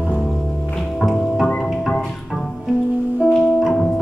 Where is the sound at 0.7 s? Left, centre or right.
Centre.